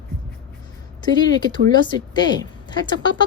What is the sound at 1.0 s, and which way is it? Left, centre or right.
A woman's voice, centre.